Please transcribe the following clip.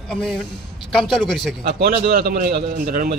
અમે કામ ચાલુ કરી શકીએ. આ કોના દ્વારા તમારે અંદર રણમાં?